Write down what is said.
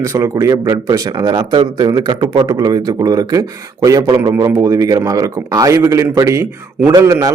சொல்லக்கூடிய blood pressure, அந்த ரத்த அழுத்தத்தை வந்து கட்டுப்பாட்டுக்குள்ள வைத்துக் கொள்வதற்கு கொய்யாப்பழம் ரொம்ப ரொம்ப உதவிகரமாக இருக்கும். ஆய்வுகளின்படி உடலில் நல்ல